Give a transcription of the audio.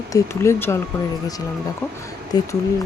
তেঁতুলের জল করে রেখেছিলাম। দেখো তেঁতুল।